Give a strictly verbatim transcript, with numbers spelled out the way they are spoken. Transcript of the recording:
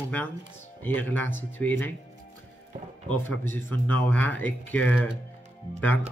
Moment in je relatie, tweeling? Of heb je zoiets van, nou hè, ik uh, ben